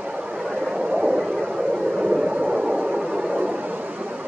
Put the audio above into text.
(no speech)